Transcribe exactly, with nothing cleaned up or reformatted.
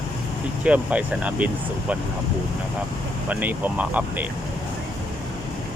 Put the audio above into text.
ที่เชื่อมไปสนามบินสุวรรณภูมินะครับ วันนี้ผมมาอัปเดต